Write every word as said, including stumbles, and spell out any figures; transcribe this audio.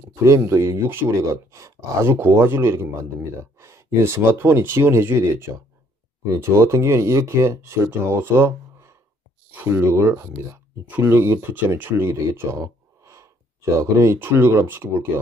프레임도 육십으로 해가 아주 고화질로 이렇게 만듭니다. 이건 스마트폰이 지원해 줘야 되겠죠. 저 같은 경우에는 이렇게 설정하고서 출력을 합니다. 출력, 이거 터치하면 출력이 되겠죠. 자, 그러면 이 출력을 한번 시켜볼게요.